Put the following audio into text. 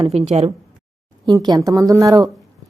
కనిపించారు. ఇంకెంతమందున్నారో?